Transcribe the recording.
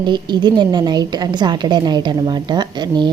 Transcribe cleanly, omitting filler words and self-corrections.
ఇది నిన్న నైట్ అంటే సాటర్డే నైట్ అనమాట. నేను.